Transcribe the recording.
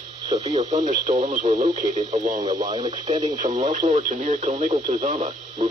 Severe thunderstorms were located along a line extending from LaFleur to near Kilmichael to Zama,